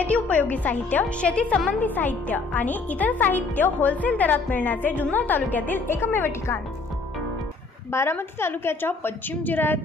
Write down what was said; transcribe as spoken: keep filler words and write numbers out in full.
शेती उपयोगी साहित्य, शेती संबंधी साहित्य आणि इतर साहित्य होलसेल दरात मिळण्याचे जुन्नर तालुक्यातील एकमेव ठिकाण. बारामती तालुक्याच्या पश्चिम जिरायत.